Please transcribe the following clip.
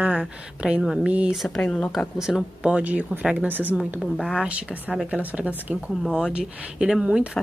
Para ir numa missa, para ir num local que você não pode ir com fragrâncias muito bombásticas, sabe? Aquelas fragrâncias que incomodem. Ele é muito